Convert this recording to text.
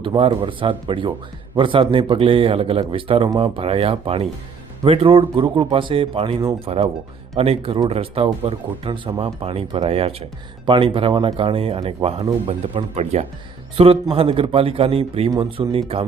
ધોધમાર વરસાદ પડ્યો. વરસાદને પગલે અલગ અલગ વિસ્તારોમાં ભરાયા પાણી. વેડ રોડ ગુરુકુળ પાસે પાણીનો ભરાવો. અનેક રોડ રસ્તાઓ પર ઘૂંટણસમા પાણી ભરાયા છે. પાણી ભરાવાના કારણે અનેક વાહનો બંધ પણ પડ્યા. સુરત મહાનગરપાલિકાની પ્રી મોન્સૂનની કામ.